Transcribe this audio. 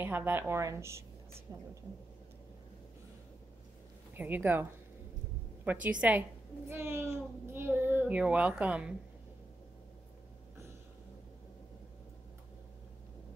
Have that orange. Here you go. What do you say? Thank you. You're welcome.